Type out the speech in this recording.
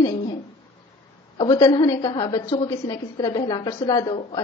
नहीं है। अबू तलहा ने कहा, बच्चों को किसी न किसी तरह बहलाकर सुला दो और।